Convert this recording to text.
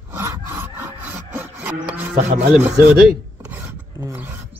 صح يا معلم الزاوية دي؟